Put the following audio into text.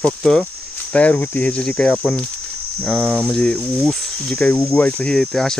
फक्त तयार होती. ह्याचे जे काही आपण म्हणजे ऊस जे काही उगवायचं हे आहे ते अशा.